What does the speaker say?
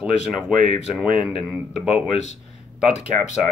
Collision of waves and wind, and the boat was about to capsize.